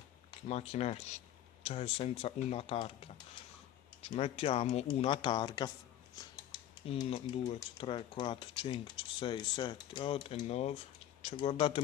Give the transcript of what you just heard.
Che macchina è? Cioè, senza una targa. Ci mettiamo una targa. 1, 2, 3, 4, 5, 6, 7, 8 e 9. Cioè, guardate.